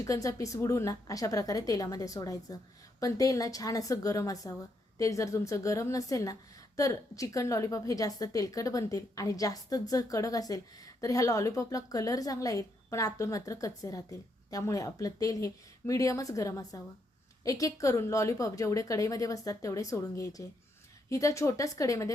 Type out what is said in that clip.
चिकनचा piece बुडवून ना अशा प्रकारे तेलामध्ये सोडायचं. पण तेल ना छान असं गरम असावं. तेल जर तुमचं गरम नसेल ना तर चिकन लॉलीपॉप हे जास्त तेलकट बनतील आणि जास्तच जर कडक असेल तर ह्या लॉलीपॉपला कलर चांगला येईल पण आतून मात्र कच्चे राहतील. त्यामुळे आपलं तेल हे मीडियमच गरम असावं. एक एक करून लॉलीपॉप जेवढे कढईमध्ये बसतात तेवढे सोडून घ्यायचे. ही तर छोट्याच कढईमध्ये.